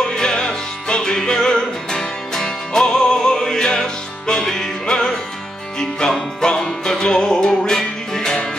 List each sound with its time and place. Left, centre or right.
0.0 s music: centre